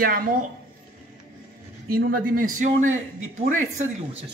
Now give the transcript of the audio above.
Siamo in una dimensione di purezza di luce.